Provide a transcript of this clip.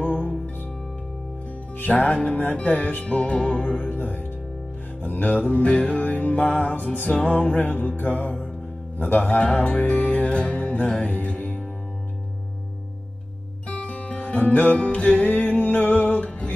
Shining in that dashboard light. Another million miles in some rental car, another highway in the night. Another day, another